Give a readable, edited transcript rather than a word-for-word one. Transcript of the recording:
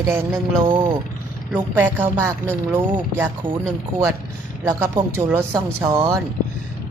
แดง1 โล ลูกแป้ข้าวหมาก1 ลูก ยาคู1 ขวด แล้วก็ผงชูรส2 ช้อน